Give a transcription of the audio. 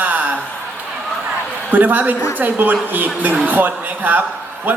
คุณนภัสเป็นผู้ใจบุญอีกหนึ่งคนนะครับวัน